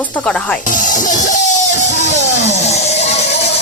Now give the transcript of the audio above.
ব্যবস্থা করা হয়।